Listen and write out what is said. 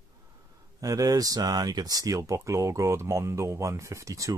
It is, and you get the Steelbook logo, the Mondo 152